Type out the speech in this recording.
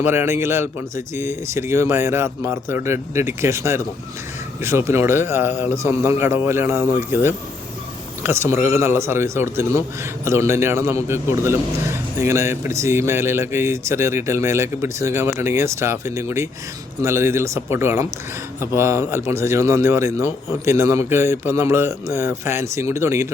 പറയുകയാണെങ്കിൽ അൽഫോൺസ് ചേച്ചി ശരിക്കും ഭയങ്കര ആത്മാർത്ഥ ഡെഡിക്കേഷനായിരുന്നു ഈ ഷോപ്പിനോട്. ആൾ സ്വന്തം കട പോലെയാണ് അത് നോക്കിയത്. കസ്റ്റമർക്കൊക്കെ നല്ല സർവീസ് കൊടുത്തിരുന്നു. അതുകൊണ്ട് തന്നെയാണ് നമുക്ക് കൂടുതലും ഇങ്ങനെ പിടിച്ച് ഈ മേഖലയിലൊക്കെ, ഈ ചെറിയ റീറ്റെയിൽ മേഖലയൊക്കെ പിടിച്ച് നിൽക്കാൻ പറ്റണമെങ്കിൽ സ്റ്റാഫിന്റെയും കൂടി നല്ല രീതിയിലുള്ള സപ്പോർട്ട് വേണം. അപ്പോൾ അൽഫോൺസ് ചേച്ചിയോട് നന്ദി പറയുന്നു. പിന്നെ നമുക്ക് ഇപ്പം നമ്മൾ ഫാൻസിയും കൂടി തുടങ്ങിയിട്ടുണ്ട്.